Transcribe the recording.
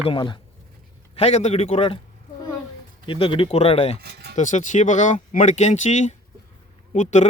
तुम्हाला आहे का दगडी कुऱ्हाड? ही दगडी कुऱ्हाड आहे. तसंच हे बघा, मडक्यांची उतर.